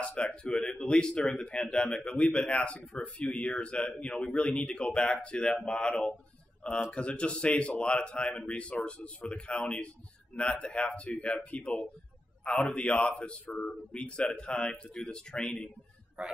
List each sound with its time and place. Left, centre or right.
0.0 s speech: left
16.2 s a man's voice: centre